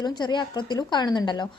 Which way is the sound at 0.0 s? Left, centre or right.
Centre.